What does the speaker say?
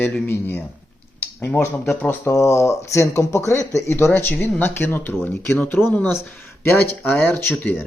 Алюмінія. І можна буде просто цинком покрити. І, до речі, він на кенотроні. Кенотрон у нас 5AR4.